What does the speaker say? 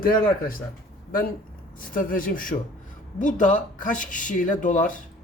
Değerli arkadaşlar, ben stratejim şu. Bu da kaç kişiyle dolar?